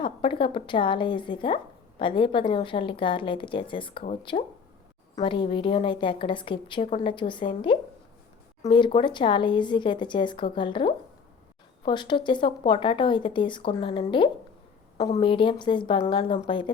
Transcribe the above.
అప్పటికప్పుడు చాలా ఈజీగా 10 నిమిషాలు గారెలు అయితే చేసేసుకోవచ్చు. మరి ఈ వీడియోని అయితే ఎక్కడ స్కిప్ చేయకుండా చూసేయండి. మీరు కూడా చాలా ఈజీగా అయితే చేసుకోగలరు. ఫస్ట్ వచ్చేసి ఒక పొటాటో అయితే తీసుకున్నానండి. ఒక మీడియం సైజ్ బంగాళదుంప అయితే.